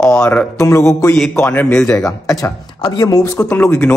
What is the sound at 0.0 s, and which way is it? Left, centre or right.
Speech, centre.